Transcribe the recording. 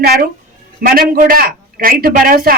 మనం కూడా రైతు భరోసా.